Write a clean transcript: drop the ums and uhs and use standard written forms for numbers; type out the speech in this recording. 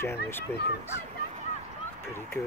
Generally speaking, it's pretty good.